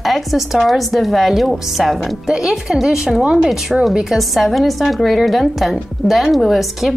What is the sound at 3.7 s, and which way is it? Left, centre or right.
A woman's voice, centre.